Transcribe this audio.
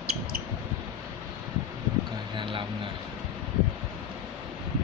Coi ra lông nè.